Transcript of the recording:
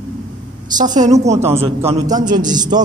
Sa fer nou kontan zot. Kan nou tann zot zistwar,